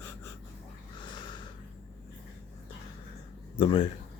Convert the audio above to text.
Dommage.